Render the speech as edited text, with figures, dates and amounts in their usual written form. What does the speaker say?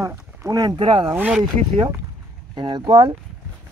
Una entrada, un orificio en el cual